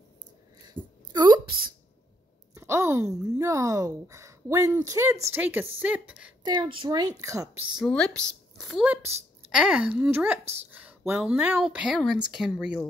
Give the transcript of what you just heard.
Oops! Oh no! When kids take a sip, their drink cup slips, flips, and drips. Well, now parents can